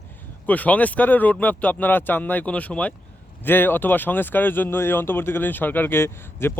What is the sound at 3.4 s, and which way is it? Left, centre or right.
Speech, left.